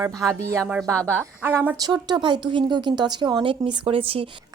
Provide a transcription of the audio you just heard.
আমার ভাবি, আমার বাবা আর আমার ছোট্ট ভাই তুহিনকেও কিন্তু আজকে অনেক মিস করেছি।